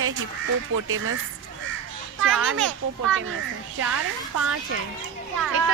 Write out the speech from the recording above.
है हिप्पोपोटेमस, चार हिप्पोपोटेमस है, चार है पांच है। एक।